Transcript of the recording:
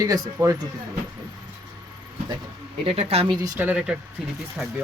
ঠিক আছে, পরের টু পিসগুলো দেখেন। দেখেন এটা একটা কামিজ স্টাইলের একটা থ্রি পিস থাকবে।